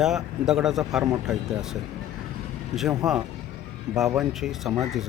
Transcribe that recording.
या दगडाचा फार मोठा इतिहास आहे. जेव्हा बाबांची समाधी.